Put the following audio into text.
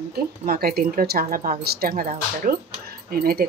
మాకైతే ఇంట్లో చాలా బాగా ఇష్టంగా తాగుతారు. నేనైతే.